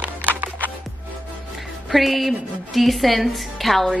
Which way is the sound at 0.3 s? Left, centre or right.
Right.